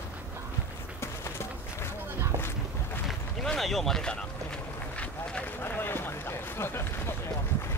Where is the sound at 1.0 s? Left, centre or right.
Left.